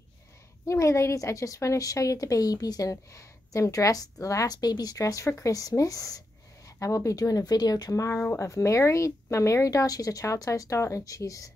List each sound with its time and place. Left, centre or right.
0.7 s a woman's voice: left
4.9 s a woman's voice: left
7.9 s a woman's voice: left